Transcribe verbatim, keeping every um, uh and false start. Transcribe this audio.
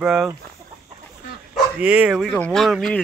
Bro. Yeah, we gonna worm you.